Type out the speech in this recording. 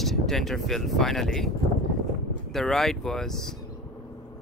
Tenterfield finally. The ride was